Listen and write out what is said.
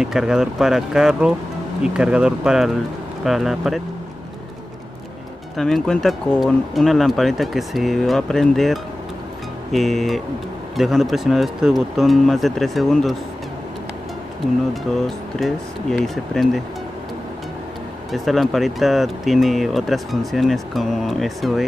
Cargador para carro y cargador para la pared. También cuenta con una lamparita que se va a prender dejando presionado este botón más de 3 segundos. 1, 2, 3 y ahí se prende. Esta lamparita tiene otras funciones como SOS.